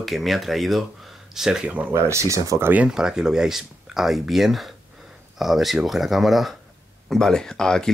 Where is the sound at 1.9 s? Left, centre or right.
Right.